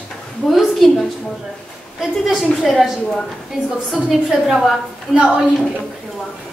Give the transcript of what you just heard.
W boju zginąć może. Tetyda się przeraziła, więc go w suknię przebrała i na Olimpie ukryła.